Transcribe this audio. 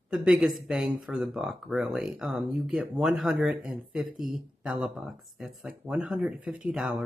The biggest bang for the buck, really. You get 150 Bellabucks. That's like $150.